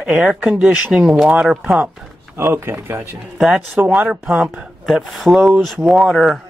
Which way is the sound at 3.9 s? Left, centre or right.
Centre.